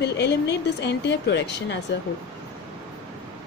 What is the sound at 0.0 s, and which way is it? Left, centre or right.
A woman's voice, left.